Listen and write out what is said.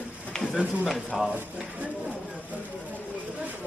珍珠奶茶。